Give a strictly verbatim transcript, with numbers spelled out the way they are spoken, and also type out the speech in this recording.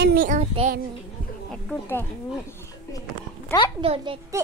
Teni, oh Teni. Aku Teni.